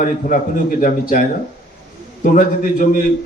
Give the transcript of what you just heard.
খুনাখুনি হোক, এটা আমি চাই না। তোমরা যদি জমি